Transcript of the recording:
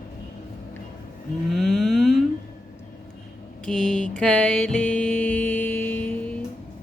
কি খাইলি?